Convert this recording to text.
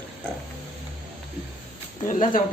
എല്ലാം ചവിട്ടി.